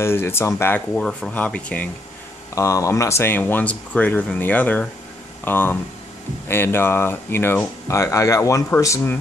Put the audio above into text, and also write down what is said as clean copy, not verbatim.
It's on back order from HobbyKing. I'm not saying one's greater than the other. You know, I got one person